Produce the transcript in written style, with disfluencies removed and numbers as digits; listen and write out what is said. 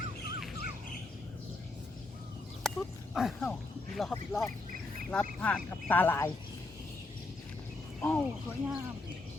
ปุ๊บอ้าวอีกรอบอีกรอบ รับผ่านครับตาลาย โอ้สวยงาม